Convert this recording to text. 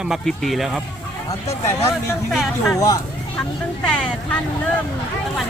มากี่ปีแล้วครับ ทำตั้งแต่ท่านมีชีวิตอยู่อ่ะ ทำตั้งแต่ท่านเริ่มสวรร